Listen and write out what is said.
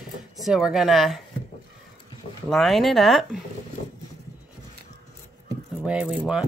So we're gonna line it up the way we want